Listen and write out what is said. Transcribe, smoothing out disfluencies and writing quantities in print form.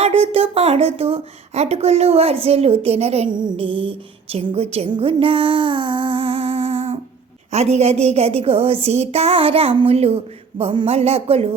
ఆడుతూ పాడుతూ అటుకులు అరిసెలు తినరండి చెంగు చెంగునా. అదిగదిగదిగో సీతారాములు బొమ్మల కొలువు.